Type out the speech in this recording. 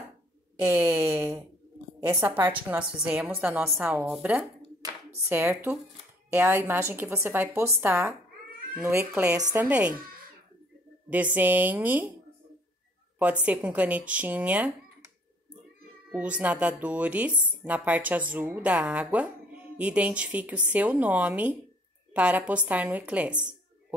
Essa parte que nós fizemos da nossa obra, certo? É a imagem que você vai postar no eClass também. Desenhe, pode ser com canetinha, os nadadores na parte azul da água e identifique o seu nome para postar no eClass.